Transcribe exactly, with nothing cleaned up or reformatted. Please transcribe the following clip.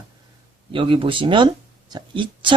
여기 보시면 자, 이 차.